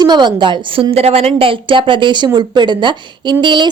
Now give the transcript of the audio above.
പശ്ചിമ Bengal. സുന്ദരവനം delta പ്രദേശം ഉൾപ്പെടുന്ന ഇന്ത്യയിലെ